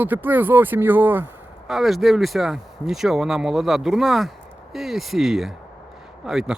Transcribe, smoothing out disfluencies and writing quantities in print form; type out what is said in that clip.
Утеплив зовсім його, але ж дивлюся, нічого, вона молода, дурна і сіє. Навіть на